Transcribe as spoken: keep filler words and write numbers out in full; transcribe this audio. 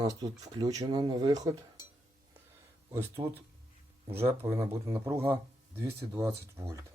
У нас тут включено на выход. Ось тут вже повинна бути напруга двісті двадцять вольт.